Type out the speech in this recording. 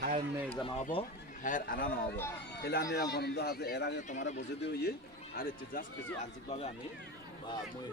Higher nejana obo, higher ana no obo. Hele ami Ramkonondo haje er age tomare bujei di oye, ar ecche just kichu anshik bhabe ami ba mui.